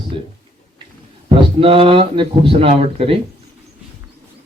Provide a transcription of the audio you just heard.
છે. પ્રશ્નને ખૂબ સનાવટ કરી.